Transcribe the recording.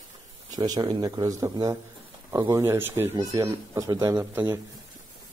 Czuję się inne kule zdobne. Ogólnie już kiedyś mówiłem, odpowiadałem na pytanie.